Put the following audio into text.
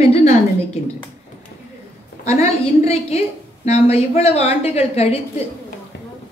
என்று நான் நினைக்கின்றேன். ஆனால் இன்றைக்கு நாம் இவ்வளவு ஆண்டுகள் கழித்து